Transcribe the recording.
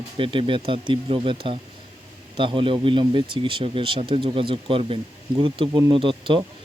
পেটে ব্যথা, তীব্র ব্যথা, তাহলে অবিলম্বে চিকিৎসকের সাথে যোগাযোগ করবেন। গুরুত্বপূর্ণ তথ্য।